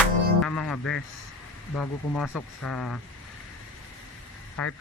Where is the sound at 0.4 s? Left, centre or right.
Centre.